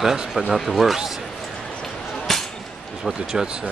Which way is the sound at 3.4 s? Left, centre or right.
Centre.